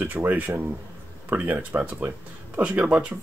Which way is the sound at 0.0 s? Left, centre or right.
Right.